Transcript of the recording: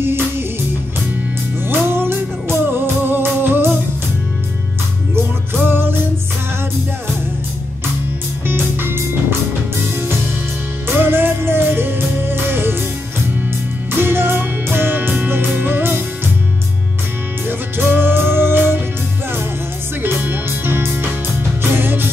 A hole in the wall. I'm gonna crawl inside and die. Oh, that lady, mean old woman, Lord, never told me goodbye. Sing it with me now. Can't you